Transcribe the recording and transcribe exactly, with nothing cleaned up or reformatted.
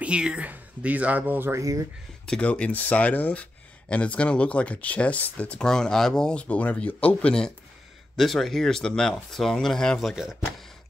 Here, these eyeballs right here to go inside of, and it's gonna look like a chest that's growing eyeballs, but whenever you open it, this right here is the mouth. So I'm gonna have like a